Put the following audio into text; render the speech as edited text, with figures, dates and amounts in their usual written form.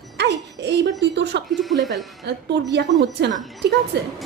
এই এইবার তুই তোর সব কিছু খুলে ফেল, তোর বিয়ে এখন হচ্ছে না, ঠিক আছে?